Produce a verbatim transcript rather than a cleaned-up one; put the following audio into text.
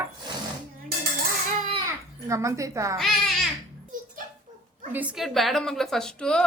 ಗಮ್ಮಂತೈತಾ? Biscuit ಬೇಡ ಮಗ್ಳೆ first.